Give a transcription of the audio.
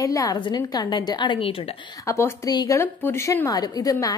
L-arginine content അടങ്ങിയിട്ടുണ്ട്. അപ്പോൾ സ്ത്രീകളും പുരുഷന്മാരും ഇത്